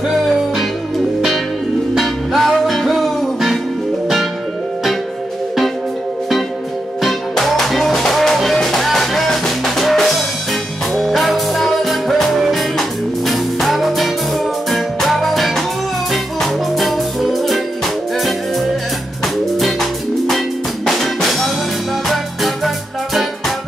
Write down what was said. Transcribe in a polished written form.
Cool, love cool.